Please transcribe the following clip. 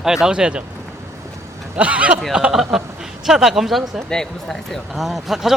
아, 나오셔야죠. 안녕하세요. 차 다 검사하셨어요? 네, 검사 다 했어요. 아, 다 가져.